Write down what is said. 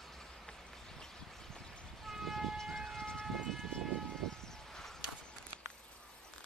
(no speech)